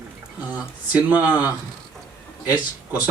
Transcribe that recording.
Cinema S.